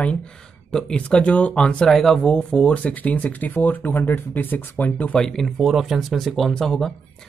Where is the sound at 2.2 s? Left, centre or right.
Centre; by 5.1 s left.